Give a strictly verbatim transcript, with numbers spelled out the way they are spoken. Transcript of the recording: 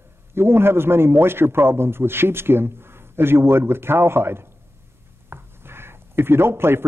You won't have as many moisture problems with sheepskin as you would with cowhide. If you don't play for